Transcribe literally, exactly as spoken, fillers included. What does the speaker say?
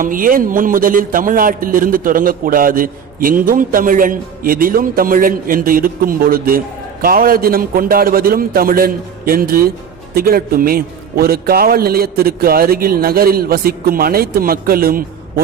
ஏன் முன் முதலில் தமிழ்நாட்டிலிருந்து தொடங்கக்கூடாது? எங்கும் தமிழன் எதிலும் தமிழன் என்று இருக்கும் பொழுது காவலர் தினம் கொண்டாடுவதிலும் தமிழன் என்று திகழட்டுமே. ஒரு காவல் நிலையத்திற்கு அருகில் நகரில் வசிக்கும் அனைத்து மக்களும்.